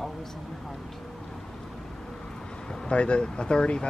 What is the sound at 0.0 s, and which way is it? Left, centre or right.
Speech, centre.